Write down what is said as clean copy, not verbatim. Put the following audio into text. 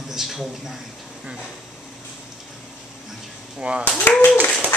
This cold night. Thank you. Wow.